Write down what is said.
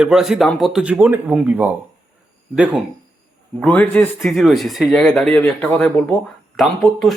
এরপর আসি দাম্পত্য জীবন এবং বিবাহ। দেখুন, গ্রহের যে স্থিতি রয়েছে সেই জায়গায় দাঁড়িয়ে আমি একটা কথাই বলবো, দাম্পত্য